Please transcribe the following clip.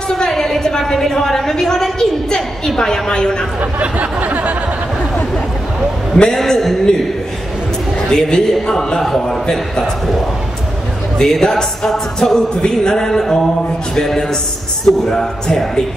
Också välja lite vart ni vill ha den, men vi har den inte i bajamajorna. Men nu, det vi alla har väntat på. Det är dags att ta upp vinnaren av kvällens stora tävling.